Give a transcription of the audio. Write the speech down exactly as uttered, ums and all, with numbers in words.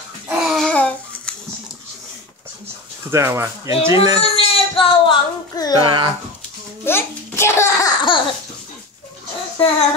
是这样吗？眼睛呢？那个王子。对啊。